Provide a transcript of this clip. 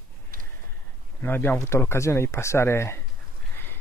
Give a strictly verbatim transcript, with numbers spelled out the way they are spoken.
Noi abbiamo avuto l'occasione di passare.